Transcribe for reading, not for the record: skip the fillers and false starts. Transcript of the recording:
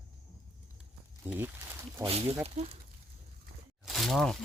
นี่อีก พออยู่ครับ พี่น้อง